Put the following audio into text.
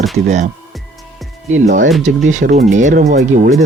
ಬರ್ತಿದೆ. ಇಲ್ಲಿ ಲಾಯರ್ ಜಗದೀಶರು ನೇರವಾಗಿ ಉಳಿದ.